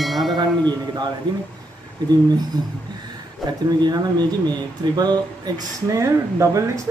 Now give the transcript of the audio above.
මොනවාද කන්නේ කියන එක දාලා ඇතිනේ. ඉතින් මේ ඇත්තටම කියනවා නම් මේකේ මේ ට්‍රිපල් X නේද ඩබල් X.